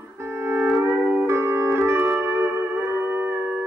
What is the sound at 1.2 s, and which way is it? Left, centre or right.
Music, right.